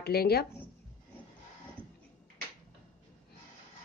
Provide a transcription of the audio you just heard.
लेंगे अब।